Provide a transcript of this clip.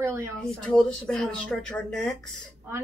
Really awesome. He told us about how to stretch our necks.